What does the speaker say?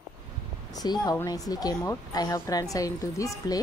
See how nicely came out. I have transferred into this plate.